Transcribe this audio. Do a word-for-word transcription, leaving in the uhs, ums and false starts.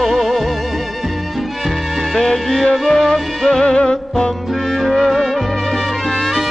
Te llevaste también.